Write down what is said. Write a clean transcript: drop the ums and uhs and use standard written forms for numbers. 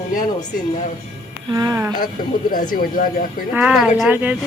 ન્યાનો scene આવે. હા. આખો મુદ્રા જેવો જ લાગે આખો. હા, લાગે.